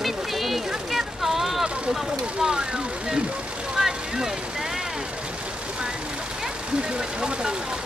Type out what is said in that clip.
미팅 함께 해줘서 너무너무 고마워요. 오늘 정말 일요일인데 정말 즐겁게 보내고 있는 것 같아서.